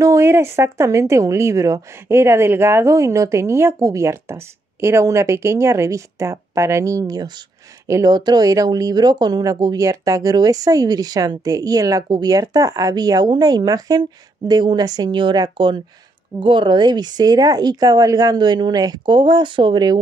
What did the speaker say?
No era exactamente un libro, era delgado y no tenía cubiertas. Era una pequeña revista para niños. El otro era un libro con una cubierta gruesa y brillante, y en la cubierta había una imagen de una señora con gorro de visera y cabalgando en una escoba sobre